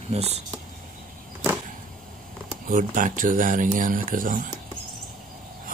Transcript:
Let's go back to that again because I.